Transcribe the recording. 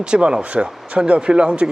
흠집 하나 없어요. 천장 필라 흠집.